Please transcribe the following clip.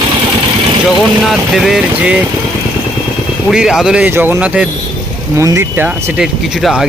জগন্নাথ দেবের যে পুরীর আদলে যে জগন্নাথের মন্দিরটা, সেটা কিছুটা আগে।